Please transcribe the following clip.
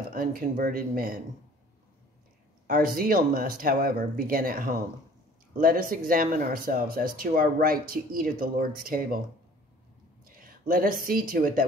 Of unconverted men. Our zeal must, however, begin at home. Let us examine ourselves as to our right to eat at the Lord's table. Let us see to it that